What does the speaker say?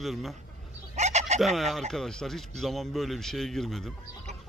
Mi? Ben arkadaşlar hiçbir zaman böyle bir şeye girmedim.